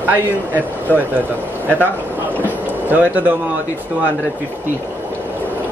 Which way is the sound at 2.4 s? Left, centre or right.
Right.